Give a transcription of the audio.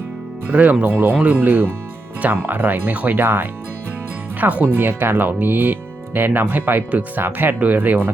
เริ่มหลงหลงลืมลืมๆจำอะไรไม่ค่อยได้ ถ้าคุณมีอาการเหล่านี้แนะนำให้ไปปรึกษาแพทย์โดยเร็วนะ